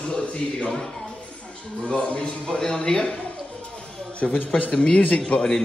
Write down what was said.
We've got the TV on. We've got a music button on here. So if we just press the music button in.